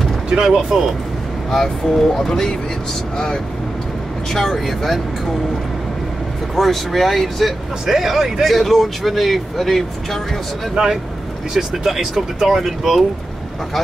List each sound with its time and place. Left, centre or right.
0.3 s speech: right
1.5 s speech: centre
4.3 s speech: centre
6.5 s speech: centre
7.8 s speech: centre
10.7 s speech: centre
11.5 s speech: centre